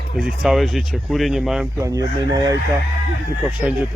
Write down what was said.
To jest ich całe życie. Kury nie mają tu ani jednej na jajka, tylko wszędzie.